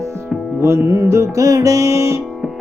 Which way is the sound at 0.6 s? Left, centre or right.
Right.